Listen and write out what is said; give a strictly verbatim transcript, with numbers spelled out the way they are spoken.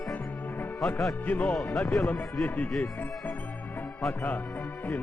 Пока кино на белом свете есть, пока кино.